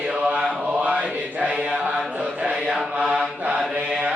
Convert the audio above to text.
hohi jayassu jayamaṅgale,